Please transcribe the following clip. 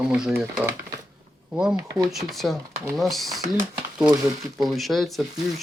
Може, яка вам хочеться. У нас сіль теж виходить пів.